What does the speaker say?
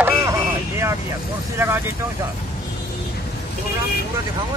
हाँ, ये आ गया, कुर्सी लगा देता हूँ सर। प्रोग्राम पूरा दिखाऊंगा।